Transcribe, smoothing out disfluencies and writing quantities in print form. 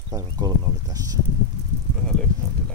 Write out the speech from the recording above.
Päivä 3 oli tässä. Vähän lyhyempi.